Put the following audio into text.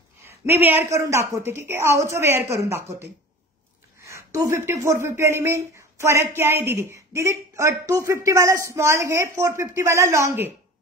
मी wear करून दाखवते, ठीक आहे. आओचो वेअर करून दाखवते. 250, 450 वाली में फर्क क्या है दीदी? दीदी, 250 वाला स्मॉल है, 450 वाला लॉन्ग है.